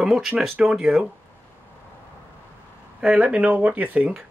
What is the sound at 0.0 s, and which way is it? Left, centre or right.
Speech, centre.